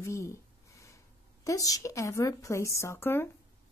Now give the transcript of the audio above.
Does she ever play soccer?